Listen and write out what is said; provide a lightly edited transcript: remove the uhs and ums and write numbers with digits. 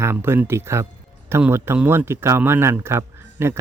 ห้ามเพิ่นติครับ ทั้งหมดทั้งมวลที่กล่าวมานั่นครับใน